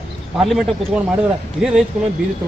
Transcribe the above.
Parliament ಕುತ್ಕೊಂಡು ಮಾಡಿದ್ರೆ ಇಡೀ ರೈತ ಕುಲ ಬೀದಿ.